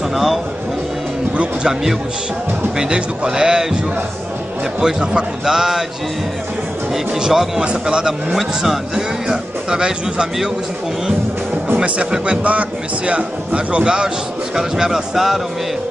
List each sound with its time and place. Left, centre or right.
0.1 s speech: centre
1.3 s speech: right
2.8 s speech: centre
4.7 s speech: centre
7.2 s speech: centre
11.7 s speech: right; by 15.4 s centre